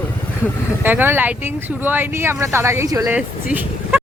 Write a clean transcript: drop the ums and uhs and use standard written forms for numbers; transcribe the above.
এখনো লাইটিং শুরু হয়নি, আমরা তার আগেই চলে এসেছি।